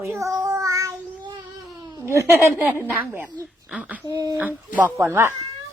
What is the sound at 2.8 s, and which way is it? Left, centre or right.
Speech, right.